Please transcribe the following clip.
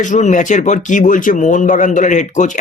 শুনুন ম্যাচের পর কি বলছে মোহনবাগান দলের হেড কোচ।